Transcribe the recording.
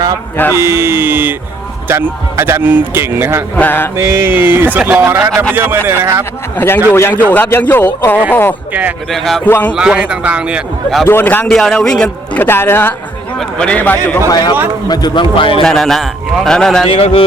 ครับที่ อาจารย์เก่งนะฮะ นะฮะ นี่สุดหล่อนะฮะดรัมเมเยอร์มือหนึ่งนะครับ ยังอยู่ยังอยู่ครับยังอยู่โอ้โห แก้ไปด้วยครับ ควง ลายต่างๆเนี่ย โยนครั้งเดียวนะวิ่งกันกระจายเลยนะฮะ วันนี้มาจุดบั้งไฟครับ มาจุดบั้งไฟ นั่นนั่นนั่นนั่นนั่น นี่ก็คือ